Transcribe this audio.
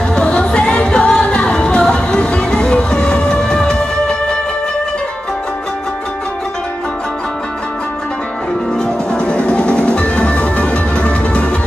この閃光弾を撃ち抜いて。